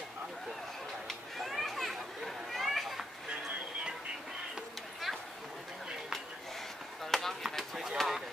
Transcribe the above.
Nói chuyện với lại.